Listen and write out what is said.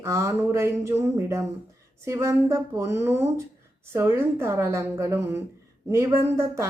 ஆனுறைஞ்சும் இடம் சிவந்த பொன்னூஞ் செழுந்தரளங்களும் நிவந்த.